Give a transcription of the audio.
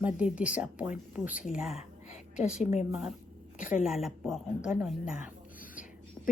Madidisappoint po sila. Kasi may mga kakilala po akong ganun na.